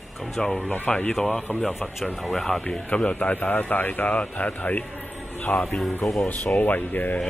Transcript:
咁就落翻嚟呢度啦，咁就佛像頭嘅下邊，咁就帶大家睇一睇下邊嗰個所謂嘅。